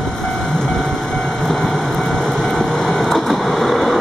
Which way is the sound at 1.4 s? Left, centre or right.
Centre.